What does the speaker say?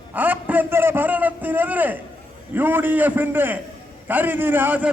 ആഭ്യന്തര ഭരണത്തിനെതിരെ UDFന്റെ കരിദിനാചരണം.